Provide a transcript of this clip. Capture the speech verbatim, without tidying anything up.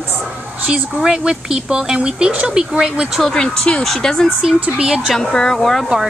She's great with people, and we think she'll be great with children too. She doesn't seem to be a jumper or a barker.